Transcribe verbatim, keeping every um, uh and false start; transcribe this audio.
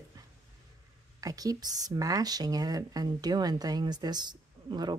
I keep smashing it and doing things. This little